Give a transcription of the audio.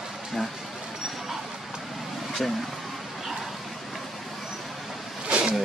ណាចេញ។